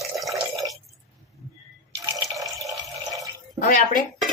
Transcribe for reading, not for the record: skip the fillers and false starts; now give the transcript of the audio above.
હવે આપણે